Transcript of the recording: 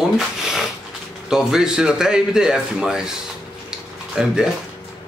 Talvez seja até MDF, mas... MDF?